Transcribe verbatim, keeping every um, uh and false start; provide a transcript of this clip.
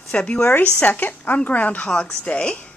February second on Groundhog's Day.